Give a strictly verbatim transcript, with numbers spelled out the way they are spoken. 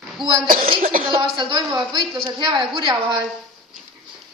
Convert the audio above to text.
Kuuendal ja seitsmendal aastal toimuvad võitlused hea ja kurja vahel.